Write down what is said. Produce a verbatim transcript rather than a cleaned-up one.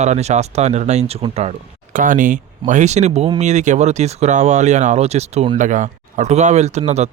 శాస్తా నిర్ణయించుకుంటాడు. కానీ మహిషిని భూమి మీదకి ఎవరు తీసుకురావాలి అని ఆలోచిస్తూ ఉండగా అటుగా వెళ్తున్న.